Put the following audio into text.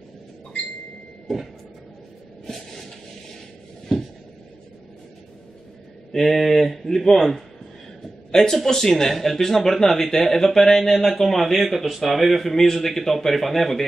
Λοιπόν, έτσι όπως είναι, ελπίζω να μπορείτε να δείτε, εδώ πέρα είναι 1,2 εκατοστά, βέβαια φημίζονται και το περηφανεύονται.